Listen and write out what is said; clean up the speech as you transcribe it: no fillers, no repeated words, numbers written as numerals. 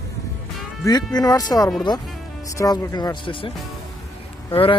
Büyük bir üniversite var burada. Strasbourg Üniversitesi.